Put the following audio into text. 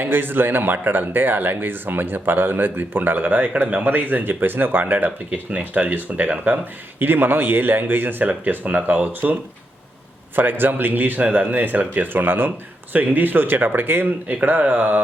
లాంగ్వేజ్లో అయినా మాట్లాడాలంటే ఆ లాంగ్వేజ్కి సంబంధించిన పదాల మీద గ్రిప్ ఉండాలి కదా. ఇక్కడ మెమరైజ్ అని చెప్పేసి ఒక Android application install చేసుకుంటే కనుక ఇది మనం ఏ లాంగ్వేజ్ని సెలెక్ట్ చేసుకున్నా కావచ్చు. For example English అనే దాన్ని నేను సెలెక్ట్ చేస్తున్నాను. సో ఇంగ్లీష్లో వచ్చేటప్పటికి ఇక్కడ